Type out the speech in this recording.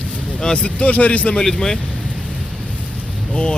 З дуже різними людьми.